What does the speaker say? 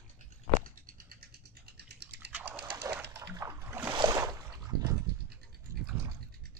(no speech)